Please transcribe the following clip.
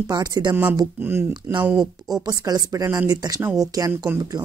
Parts ಇದಮ್ಮ, book ನಾವು ವಾಪಸ್ ಕಳಿಸ್ಬಿಡೋಣ ಅಂದಿದ ತಕ್ಷಣ ಓಕೆ ಅಂದ್ಕೊಂಡ್ಬಿಟ್ಲು.